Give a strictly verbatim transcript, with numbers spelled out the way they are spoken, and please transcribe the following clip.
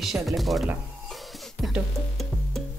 அதில் போடலாம். இட்டோ.